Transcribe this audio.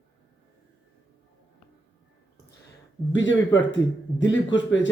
BJP প্রার্থী দিলীপ ঘোষ পেয়েছেন।